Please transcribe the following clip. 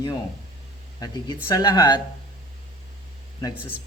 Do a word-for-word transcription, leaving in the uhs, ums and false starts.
At higit sa lahat, nagsas